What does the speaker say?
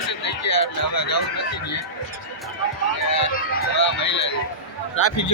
થઈ ગયા એટલે હવે જવું નથી ત્યાં. હવે મહિલા ટ્રાફિક.